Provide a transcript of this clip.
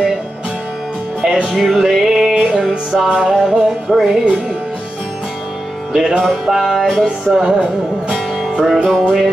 As you lay in silent grace, lit up by the sun through the window.